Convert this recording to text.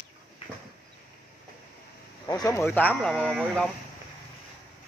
Con số 18 là một bông.